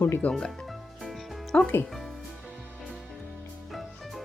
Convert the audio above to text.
கூட்டிக்கோங்க. Okay.